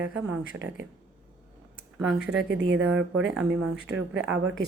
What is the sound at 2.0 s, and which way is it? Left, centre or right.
Speech, centre.